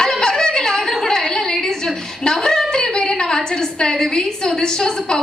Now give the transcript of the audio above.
ಅಲ್ಲ, ಪರವಾಗಿಲ್ಲ, ಆದ್ರೂ ಕೂಡ ಎಲ್ಲ ಲೇಡೀಸ್. ನವರಾತ್ರಿ ಬೇರೆ ನಾವು ಆಚರಿಸ್ತಾ ಇದೀವಿ. So this shows.